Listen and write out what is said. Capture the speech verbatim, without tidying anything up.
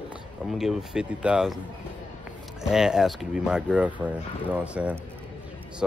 I'm gonna give her fifty thousand and ask her to be my girlfriend. You know what I'm saying? So.